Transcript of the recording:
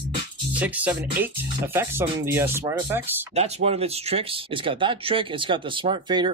6, 7, 8 effects on the SmartFX. That's one of its tricks. It's got that trick. It's got the smart fader.